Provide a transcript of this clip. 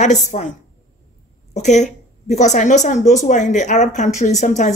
That is fine. Okay? Because I know some of those who are in the Arab countries, sometimes.